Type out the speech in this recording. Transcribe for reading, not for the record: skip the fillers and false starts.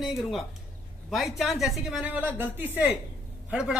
नहीं करूंगा। By chance जैसे कि मैंने बोला गलती से हड़बड़ा।